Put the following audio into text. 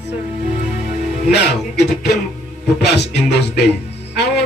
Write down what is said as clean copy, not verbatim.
Now it came to pass in those days. Awo.